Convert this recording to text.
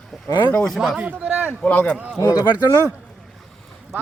হ্যাঁ? ওটা হইছে মাছ। ও লাল গান। মুখে পারতো না।